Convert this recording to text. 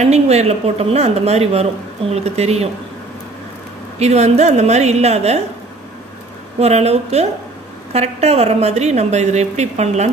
Running ஒயரில் போட்டோம்னா அந்த மாதிரி வரும், உங்களுக்கு தெரியும். இது வந்து அந்த மாதிரி இல்லாத ஓரளவுக்கு கரெக்டாக வர்ற மாதிரி நம்ம இதில் எப்படி பண்ணலான்னு.